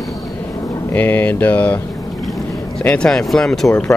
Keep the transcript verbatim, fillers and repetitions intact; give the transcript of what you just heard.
And uh, it's anti-inflammatory properties.